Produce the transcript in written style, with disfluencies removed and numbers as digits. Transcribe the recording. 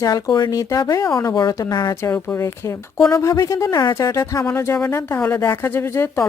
জাল করে নিতে হবে অনবরত নাড়াচাড়ার উপর রেখে। কোনোভাবে কিন্তু নাড়াচাড়াটা থামানো যাবে না, তাহলে দেখা যাবে যে।